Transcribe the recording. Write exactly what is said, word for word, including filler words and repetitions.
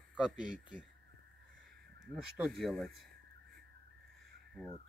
Копейки. Ну что делать? Вот.